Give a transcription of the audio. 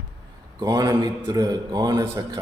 કોણ મિત્ર, કોણ સખા?